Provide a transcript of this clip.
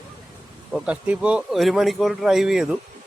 അപ്പോൾ കഷ്ടി ഇപ്പോൾ 1 മണിക്കൂർ ഡ്രൈവ് ചെയ്തു.